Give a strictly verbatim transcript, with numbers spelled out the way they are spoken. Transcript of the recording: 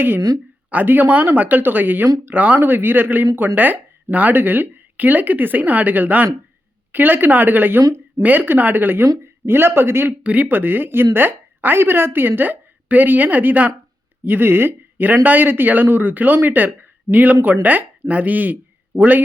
உலகின் அதிகமான மக்கள் தொகையையும் இராணுவ வீரர்களையும் கொண்ட நாடுகள் கிழக்கு திசை நாடுகள்தான். கிழக்கு நாடுகளையும் மேற்கு நாடுகளையும் நிலப்பகுதியில் பிரிப்பது இந்த ஐபிராத்து என்ற பெரிய நதிதான். இது இரண்டாயிரத்தி எழுநூறு கிலோமீட்டர் நீளம் கொண்ட நதி. உலகில்.